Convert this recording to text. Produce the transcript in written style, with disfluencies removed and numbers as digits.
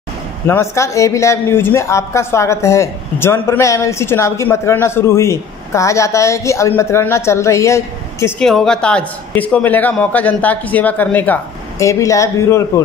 नमस्कार, AB live news में आपका स्वागत है। जौनपुर में एमएलसी चुनाव की मतगणना शुरू हुई। कहा जाता है कि अभी मतगणना चल रही है, किसके होगा ताज, किसको मिलेगा मौका जनता की सेवा करने का। AB live bureau report.